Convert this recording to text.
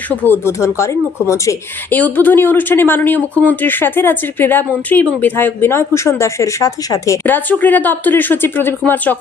শুভ উদ্বোধন করেন মুখ্যমন্ত্রী। এই উদ্বোধনী অনুষ্ঠানে মাননীয় মুখ্যমন্ত্রীর সাথে রাজ্যের ক্রীড়া মন্ত্রী এবং বিধায়ক বিনয়ভূষণ দাসের সাথে সাথে রাজ্য ক্রীড়া দপ্তরের সচিব প্রদীপ কুমার।